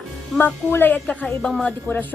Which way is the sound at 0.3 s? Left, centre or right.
Left.